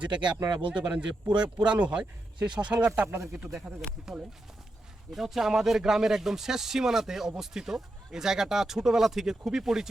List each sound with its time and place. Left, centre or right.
0.0 s speech: right
2.8 s speech: right
5.1 s speech: centre